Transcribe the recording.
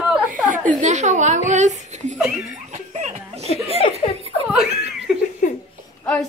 Is that how I was? Alright.